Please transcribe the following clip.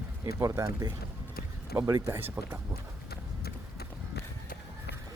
Importante, babalik tayo sa pagtakbo.